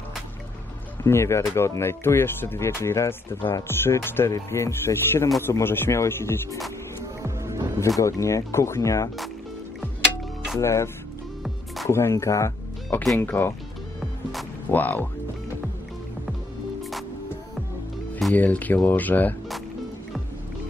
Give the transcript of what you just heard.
Niewiarygodne. I tu jeszcze dwie, czyli raz, dwa, trzy, cztery, pięć, sześć, siedem osób może śmiało siedzieć wygodnie. Kuchnia, zlew, kuchenka, okienko. Wow. Wielkie łoże.